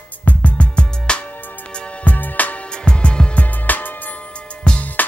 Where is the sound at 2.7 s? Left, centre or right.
Centre.